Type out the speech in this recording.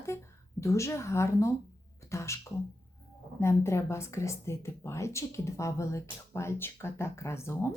Дуже гарну пташку. Нам треба скрестити пальчики, два великих пальчика так разом.